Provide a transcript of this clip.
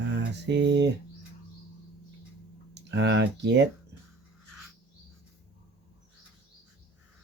54 57